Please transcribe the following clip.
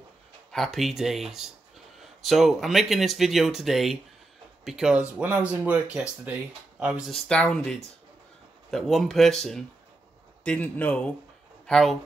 Happy days. So I'm making this video today because when I was in work yesterday, I was astounded that one person didn't know how